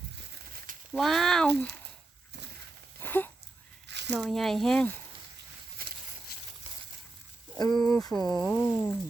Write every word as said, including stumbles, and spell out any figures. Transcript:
ว้าว หน่อใหญ่แห้ง โอ้โห